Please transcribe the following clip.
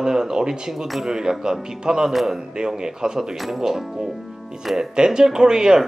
어린 친구들을 약간 비판하는 내용의 가사도 있는 것 같고, 이제 덴젤 코리아.